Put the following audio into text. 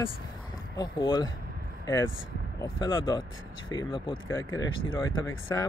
Ahol ez a feladat, egy fémlapot kell keresni rajta, meg.